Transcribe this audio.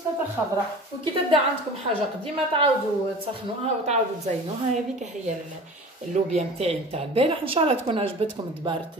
سلطة خضراء. وكي تبدا عندكم حاجة قديمة تعاودوا تسخنوها وتعاودوا تزينوها. هذيك هي اللوبيا نتاعي نتاع البارح. ان شاء الله تكون عجبتكم دبارة.